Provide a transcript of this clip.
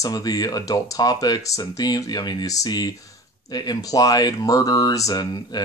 Some of the adult topics and themes. I mean, you see implied murders and